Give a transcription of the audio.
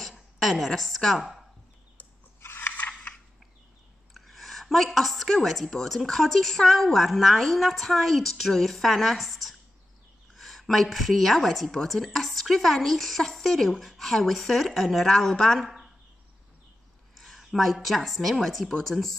Yn yr ysgol. Mae Oscar wedi bod yn codi llaw ar nain a taid drwy'r ffenest. Mae Priya wedi bod yn ysgrifennu llythyr i'w hewythr yn yr Alban. Mae Jasmine wedi bod yn.